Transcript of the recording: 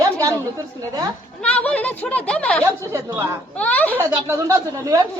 ఏం జ్ఞానం నువ్వు తెలుసుకునేదే? నా వల్ల చూడద్దామా? ఏం చూసేది నువ్వా? చూసేది అట్లా ఉండొచ్చు, నువ్వేం?